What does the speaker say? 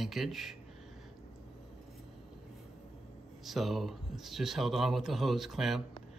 Linkage. So it's just held on with the hose clamp.